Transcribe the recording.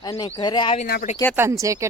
અને ઘરે આવીને આપણે કહેતા ને જેકેટ.